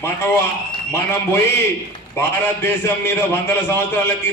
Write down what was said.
మనం పోయి భారతదేశం మీద వందల సంవత్సరాల.